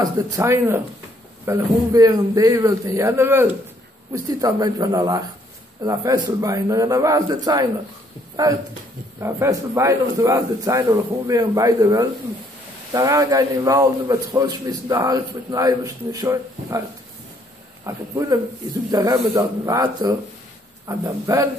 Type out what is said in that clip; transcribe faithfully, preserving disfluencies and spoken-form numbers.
די ציינער, וועל איך אנווערן די וועלט און יענע וועלט. וואס טוט א מענטש ווען ער לאכט? ער איז א פעסל ביינער און ער ווייזט די ציינער. פארטיג. א פעסל ביינער וואס ווייזט די ציינער וועל איך אנווערן ביידע וועלטן. וועט אריינגיין אין וואלד און וועט זיך אויסשמועסן די הארץ מיטן אייבערשטן און שוין. פארטיג. על כל פנים, זאגט דער רבי דארטן ווייטער, אז דער ווען.